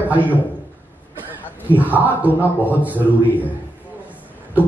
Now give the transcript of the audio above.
भाइयों कि हाथ धोना बहुत जरूरी है। तो।